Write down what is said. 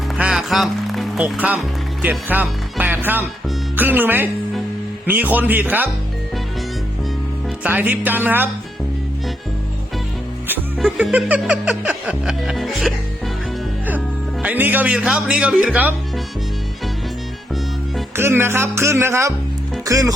5 ค่ำ6ค่ำ7ค่ำ8ค่ำครึ่งหนึ่งไหม มีคนผิดครับ สายทิพย์จันทร์ครับ ไอ้นี่ก็ผิดครับ นี่ก็ผิดครับ ขึ้นนะครับ ขึ้นนะครับ ขึ้น